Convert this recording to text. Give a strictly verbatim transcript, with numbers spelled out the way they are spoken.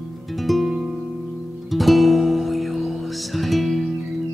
紅葉祭。